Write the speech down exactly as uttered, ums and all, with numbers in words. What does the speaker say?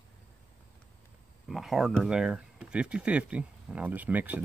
My hardener there, fifty fifty, and I'll just mix it.